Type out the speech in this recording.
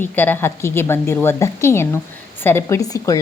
ನಾಗರಿಕರ ಹಕ್ಕಿಗೆ ಬಂದಿರುವ ಧಕ್ಕೆಯನ್ನು ಸರಿಪಡಿಸಿಕೊಳ್ಳ.